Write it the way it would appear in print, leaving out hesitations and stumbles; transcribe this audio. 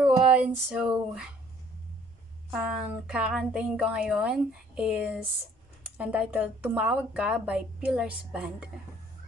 Everyone, so ang kakantahin ko ngayon is entitled Tumawag Ka by Pillars Band.